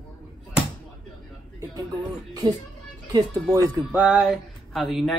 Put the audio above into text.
It can go kiss the boys goodbye. How the United.